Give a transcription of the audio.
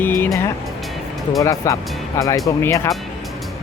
นะฮะ โทรศัพท์อะไรพวกนี้ครับ